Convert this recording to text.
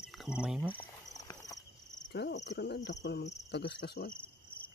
Kamay mo. Kaya okay ra na, dako naman tagas kasuan.